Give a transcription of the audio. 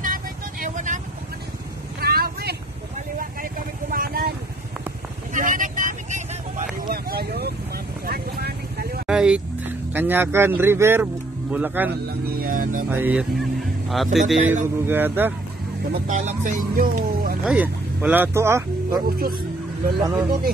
Namin doon, ewan namin kung ano. Grabe. Kumaliwa kayo, kami kumanan. Hinahanap namin kayo. Kumaliwa kayo. Ay, kumanan, kaliwa. Right. Kanyakan River, Bulacan. Walang iya naman. Ay, ate di Bugada. Samantalang sa inyo, ano? Ay, wala to ah. Oh, sus, lalaki doon eh.